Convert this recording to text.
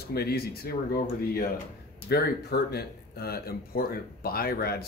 Made Easy. Today we're going to go over the very pertinent, important BIRADS